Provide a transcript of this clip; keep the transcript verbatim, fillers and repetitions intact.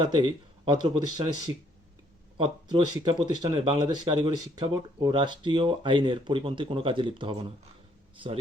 অত্র প্রতিষ্ঠানের অত্র শিক্ষা প্রতিষ্ঠানের বাংলাদেশ কারিগরি শিক্ষা বোর্ড ও রাষ্ট্রীয় আইনের পরিপন্থী কোনো কাজে লিপ্ত হব না। সরি।